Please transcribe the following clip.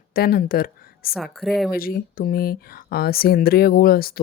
त्यानंतर साखरेऐवजी तुम्ही सेंद्रिय गूळ असतो.